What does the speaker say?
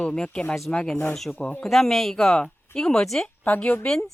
몇 개 마지막에 넣어주고, 그 다음에 이거 뭐지? Baguio bean?